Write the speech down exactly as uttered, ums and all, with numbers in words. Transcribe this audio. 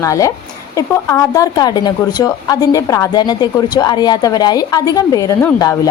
പറഞ്ഞാൽ ഇപ്പോൾ ആധാർ കാർഡിനെ കുറിച്ചോ അതിന്റെ പ്രാധാന്യത്തെക്കുറിച്ചോ അറിയാത്തവരായി അധികം പേരൊന്നും ഉണ്ടാവില്ല.